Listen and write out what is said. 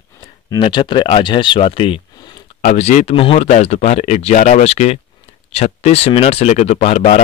नक्षत्र आज है स्वाति। अभिजीत मुहूर्त आज दोपहर 11:36 से लेकर दोपहर 12।